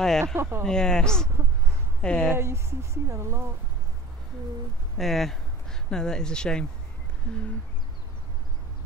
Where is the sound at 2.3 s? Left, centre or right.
Right.